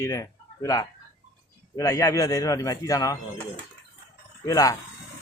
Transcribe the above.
နဲ့တွေ့လားတွေ့လားရပြီးတော့တဲ့တော့ဒီမှာကြည့်ထားနော်တွေ့လား။